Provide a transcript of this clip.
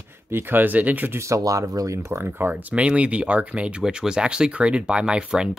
because it introduced a lot of really important cards, mainly the Archmage, which was actually created by my friend.